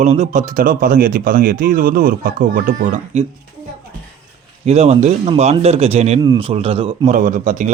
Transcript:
வந்து 10 தடவை பதங்கேற்றி பதங்கேற்றி இது வந்து ஒரு பக்குவப்பட்டு போயிடும். இதை வந்து நம்ம அண்டர்க்க ஜெயினின்னு சொல்கிறது முறை வருது பார்த்தீங்களா.